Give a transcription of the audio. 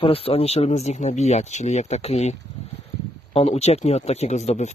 Po prostu oni się lubią z nich nabijać, czyli jak taki on ucieknie od takiego zdobywcy.